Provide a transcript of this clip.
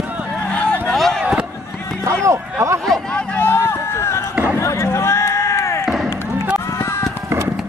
¡Vamos! ¡Abajo!